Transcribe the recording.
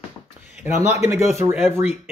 And I'm not going to go through every